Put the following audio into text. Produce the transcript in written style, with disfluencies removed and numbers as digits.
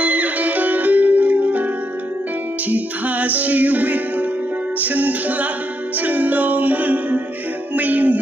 ที่พาชีวิต ฉันพลัดฉันลง ไม่